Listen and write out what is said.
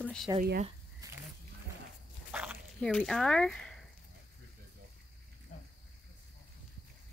I'm gonna show you. Here we are.